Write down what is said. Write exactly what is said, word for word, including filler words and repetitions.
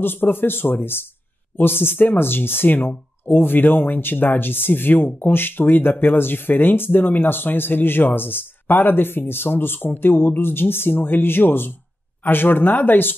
Dos professores. Os sistemas de ensino ouvirão entidade civil constituída pelas diferentes denominações religiosas para a definição dos conteúdos de ensino religioso. A jornada.